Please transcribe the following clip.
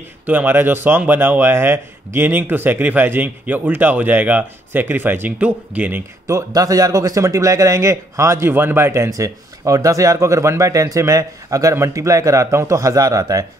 तो हमारा जो सॉन्ग बना हुआ है gaining to sacrificing, ये उल्टा हो जाएगा, sacrificing to gaining. तो 10,000 को किससे मल्टीप्लाई कराएंगे? हाँ जी, 1/10 से। और 10,000 को अगर 1/10 से मैं अगर मल्टीप्लाई कराता हूँ तो 1000 आता है।